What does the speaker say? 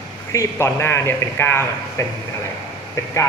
ครีบตอนหน้าเนี่ยเป็นก้างเป็นอะไรเป็นก้าง